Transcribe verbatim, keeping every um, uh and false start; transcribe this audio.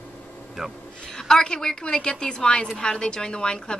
Yep. Okay, where can we get these wines and how do they join the wine club?